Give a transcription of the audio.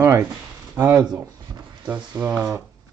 Alright, also, das war.